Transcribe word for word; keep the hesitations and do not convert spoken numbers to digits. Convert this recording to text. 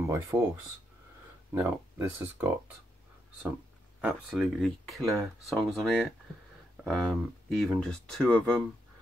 By Force. Now this has got some absolutely killer songs on here, um, even just two of them.